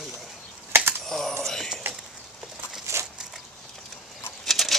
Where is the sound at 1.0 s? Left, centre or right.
Centre.